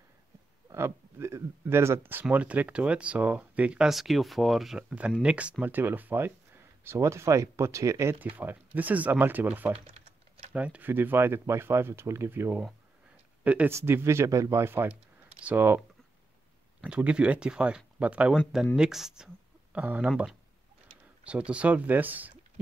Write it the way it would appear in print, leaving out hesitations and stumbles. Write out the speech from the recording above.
There is a small trick to it. So they ask you for the next multiple of 5. So what if I put here 85? This is a multiple of 5, right? If you divide it by 5, it will give you, it's divisible by 5. So it will give you 85, but I want the next number. So to solve this,